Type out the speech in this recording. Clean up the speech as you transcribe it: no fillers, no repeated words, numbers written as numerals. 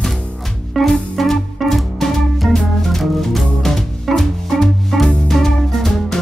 (no speech)